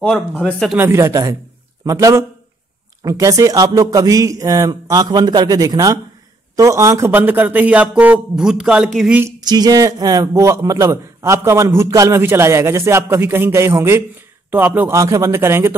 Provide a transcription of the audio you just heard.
और भविष्य में भी रहता है। मतलब कैसे, आप लोग कभी आंख बंद करके देखना तो आंख बंद करते ही आपको भूतकाल की भी चीजें वो मतलब आपका मन भूतकाल में भी चला जाएगा। जैसे आप कभी कहीं गए होंगे तो आप लोग आंखें बंद करेंगे तो।